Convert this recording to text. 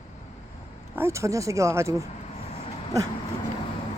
아이, 저 녀석이 와가지고.